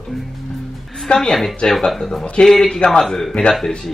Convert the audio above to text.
つかみはめっちゃ良かったと思う。経歴がまず目立ってるし。